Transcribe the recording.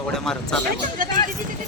उड्या मारत चाललाय बघा.